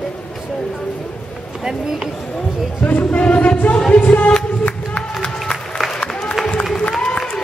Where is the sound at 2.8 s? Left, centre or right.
Left.